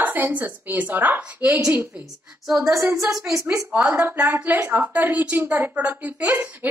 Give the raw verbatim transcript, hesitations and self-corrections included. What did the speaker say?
Senescence phase or a aging phase. So the senescence phase means all the plantlets after reaching the reproductive phase, it